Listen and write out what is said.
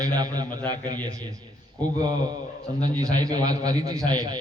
આપણે મજા કરીએ છીએ. ખૂબ ચંદનજી સાહેબે વાત કરી હતી સાહેબ.